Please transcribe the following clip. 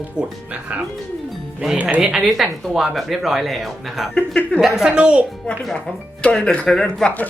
กุฎนะครับ นี่อันนี้แต่งตัวแบบเรียบร้อยแล้วนะครับ สนุก ว่ายน้ำตัวเด็กเคยเล่นบ้าง